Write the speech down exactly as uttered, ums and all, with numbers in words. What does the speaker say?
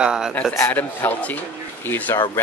Uh, that's, that's Adam Pelty. He's our